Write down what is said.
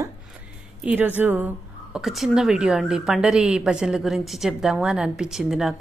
ఈరోజు ఒక చిన్న వీడియో అండి, పండరి భజనల గురించి చెప్దాము అని అనిపించింది నాకు.